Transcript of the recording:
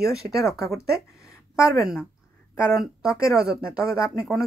সেটা রক্ষা করতে পারবেন না। কারণ ত্বকের অযত্নে, ত্বকে আপনি কোনো